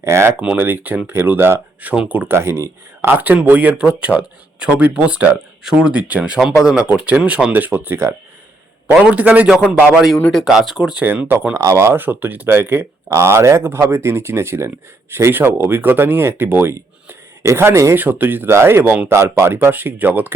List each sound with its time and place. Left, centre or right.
0.0 s speech: right
0.5 s speech: right
2.0 s speech: right
2.3 s speech: right
3.1 s speech: right
9.0 s speech: centre
11.0 s speech: right
11.5 s speech: right
11.9 s speech: right
13.1 s speech: right
17.1 s a sound: right
17.9 s speech: right
19.5 s speech: right